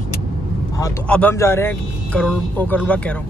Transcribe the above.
हाँ तो अब हम जा रहे हैं करोल बाग कह रहा हूँ।